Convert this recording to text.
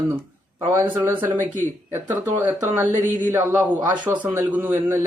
പ്രവാചകൻ സല്ലല്ലാഹു അലൈഹി വസല്ലമയ്ക്ക് എത്ര നല്ല രീതിയിൽ അള്ളാഹു ആശ്വാസം നൽകുന്നു.